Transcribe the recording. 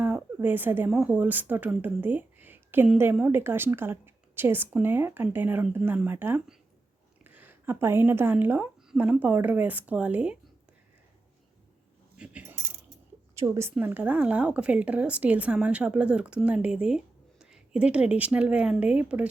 వేసేదేమో holes తోటి ఉంటుంది, కిందేమో decoction collect చేసుకునే కంటైనర్ ఉంటుందన్నమాట. ఆ పైన దానిలో మనం పౌడర్ వేసుకోవాలి. చూపిస్తున్నాను కదా, అలా ఒక ఫిల్టర్ స్టీల్ సామాన్ షాప్లో దొరుకుతుందండి. ఇది ట్రెడిషనల్ వే అండి. ఇప్పుడు.